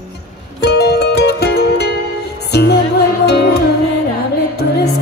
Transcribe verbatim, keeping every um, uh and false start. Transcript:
Si me vuelvo vulnerable, tú eres.